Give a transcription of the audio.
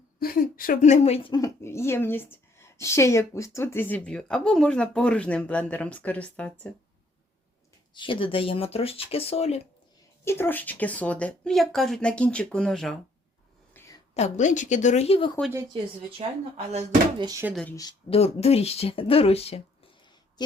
Щоб не мить ємність, ще якусь тут і зіб'ю. Або можна погружним блендером скористатися. Ще додаємо трошечки солі і трошечки соди. Ну, як кажуть, на кінчику ножа. Так, блинчики дорогі виходять, звичайно, але здоров'я ще дорожче.